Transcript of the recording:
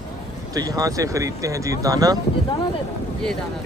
तो यहाँ से ख़रीदते हैं जी दाना। ये दाना।